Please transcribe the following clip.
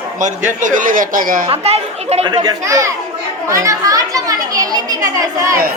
మరి దీంట్లోకి వెళ్ళేది ఎట్టాగా? అంటే జస్ట్ మన హార్ట్ లో మనకి వెళ్ళింది కదా సార్.